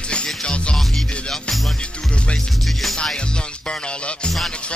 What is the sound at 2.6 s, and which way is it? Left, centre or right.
Music, centre.